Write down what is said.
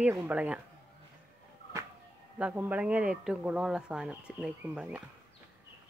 കുമ്പളങ്ങ. ഇതാ കുമ്പളങ്ങയിൽ ഏറ്റവും ഗുണമുള്ള സാധനം കുമ്പളങ്ങ.